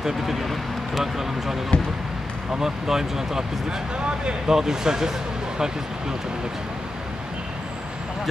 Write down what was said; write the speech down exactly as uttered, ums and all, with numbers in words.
Tebrik ediyorum. Kıran kırana mücadele oldu. Ama daim taraf bizdik. Daha da yükseleceğiz. Herkesi kutluyorum takımdaki.